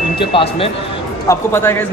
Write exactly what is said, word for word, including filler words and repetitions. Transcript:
उनके पास में। आपको पता है गाइस।